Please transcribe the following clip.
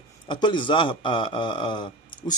atualizar os